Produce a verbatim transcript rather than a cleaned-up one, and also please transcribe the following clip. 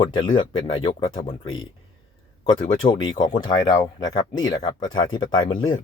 คนจะเลือกเป็นนายกรัฐมนตรี ก็ถือว่าโชคดีของคนไทยเรานะครับ นี่แหละครับประชาธิปไตยมันเลือก